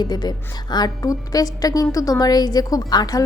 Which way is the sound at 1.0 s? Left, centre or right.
Left.